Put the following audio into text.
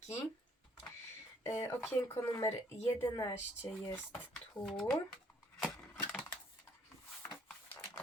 Okienko numer 11 jest tu.